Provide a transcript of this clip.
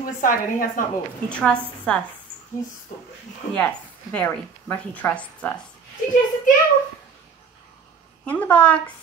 To his side and he has not moved. He trusts us. He's stupid. Yes, very. But he trusts us. DJ, sit down. In the box.